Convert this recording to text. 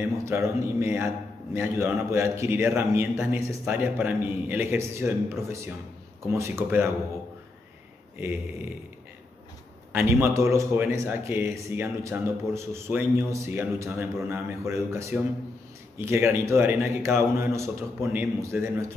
Demostraron y me ayudaron a poder adquirir herramientas necesarias para el ejercicio de mi profesión como psicopedagogo. Animo a todos los jóvenes a que sigan luchando por sus sueños, sigan luchando por una mejor educación y que el granito de arena que cada uno de nosotros ponemos desde nuestro